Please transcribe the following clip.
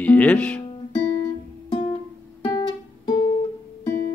1.